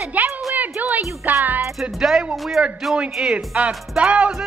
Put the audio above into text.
Today what we're doing, you guys. Today what we are doing is 1,000